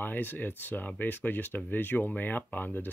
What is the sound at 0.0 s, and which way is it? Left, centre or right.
Speech, left.